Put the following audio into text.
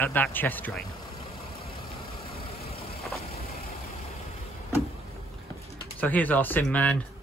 At that chest drain. So here's our SimMan.